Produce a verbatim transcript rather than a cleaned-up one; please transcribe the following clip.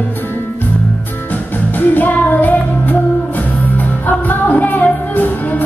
She's got electric boots, a mohair suit.